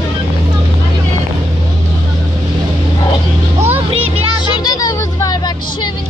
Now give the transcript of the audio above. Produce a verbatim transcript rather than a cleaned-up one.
O burayı biraz Şurada da havuz var bak, şu evin.